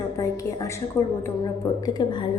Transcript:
সবাইকে, আশা করব তোমরা প্রত্যেকে ভালো।